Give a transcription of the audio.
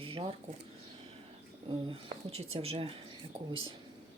Жарко. Хочеться вже якогось.